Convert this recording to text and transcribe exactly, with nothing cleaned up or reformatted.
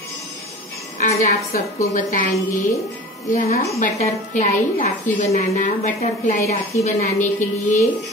आज आप सबको बताएंगे यह बटरफ्लाई राखी बनाना। बटरफ्लाई राखी बनाने के लिए।